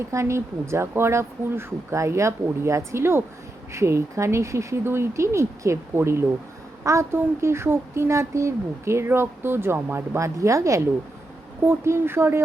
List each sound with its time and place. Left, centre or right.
0.0 s speech: right
10.2 s speech: right
11.6 s speech: right